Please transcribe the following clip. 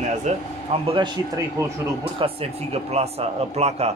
Am băgat și 3 holșuruburi ca să se înfigă placa.